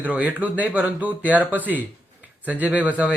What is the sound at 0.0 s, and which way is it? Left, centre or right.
Speech, right.